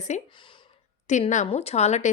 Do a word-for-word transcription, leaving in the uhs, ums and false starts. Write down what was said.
తిన్నాము. చాలా.